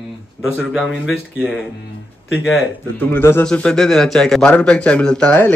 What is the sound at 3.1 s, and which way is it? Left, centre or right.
A man's voice, centre.